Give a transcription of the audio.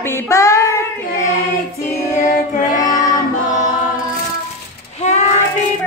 Happy birthday, dear Grandma. Happy.